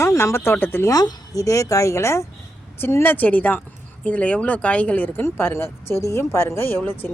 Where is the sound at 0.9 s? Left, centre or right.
Left.